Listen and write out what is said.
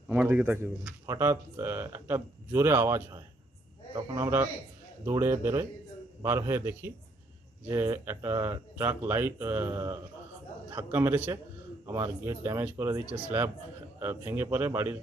আমার দিকে তাকিয়ে বলুন। হঠাৎ একটা জোরে আওয়াজ হয়, তখন আমরা দৌড়ে বেরোই, বার হয়ে দেখি যে একটা ট্রাক লাইট ধাক্কা মেরেছে, আমার গেট ড্যামেজ করে দিচ্ছে, স্ল্যাব ভেঙে পড়ে বাড়ির।